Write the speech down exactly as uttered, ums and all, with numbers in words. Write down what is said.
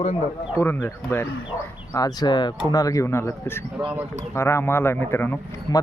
पुरंदर. पुरंदर. बर, आज अं, कुणाला घेऊन आलात कसं? राम आलाय मित्रांनो.